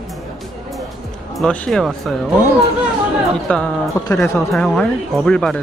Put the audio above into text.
러쉬에 왔어요. 이따 호텔에서 사용할 버블바를.